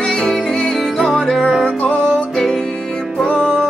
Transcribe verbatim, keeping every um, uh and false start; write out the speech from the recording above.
Restraining order, oh April.